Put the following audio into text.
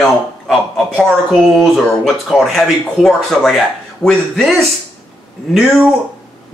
Particles or what's called heavy quarks, stuff like that. With this new